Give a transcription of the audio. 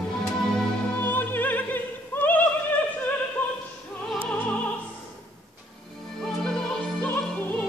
Онегин, помни тот час, когда.